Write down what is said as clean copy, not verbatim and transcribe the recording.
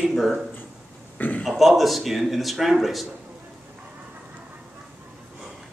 Chamber above the skin in the Scram bracelet.